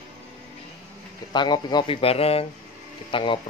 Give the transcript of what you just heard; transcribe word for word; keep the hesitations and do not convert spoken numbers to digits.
Kita ngopi-ngopi bareng, kita ngobrol.